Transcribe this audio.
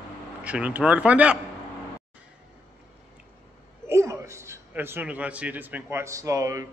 Tune in tomorrow to find out. Almost as soon as I said it's been quite slow.